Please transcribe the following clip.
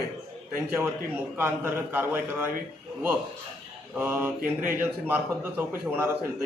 त्यांच्यावरती मोक्का अंतर्गत कारवाई करावी व केंद्रीय एजन्सीमार्फत जर चौकशी होणार असेल तर.